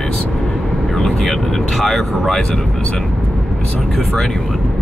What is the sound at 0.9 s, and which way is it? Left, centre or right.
Speech, centre.